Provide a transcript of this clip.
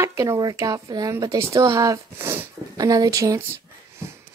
Not going to work out for them, but they still have another chance.